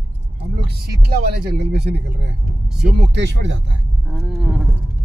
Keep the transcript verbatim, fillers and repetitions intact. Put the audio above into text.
हम लोग शीतला वाले जंगल में से निकल रहे हैं जो मुक्तेश्वर जाता है। हाँ।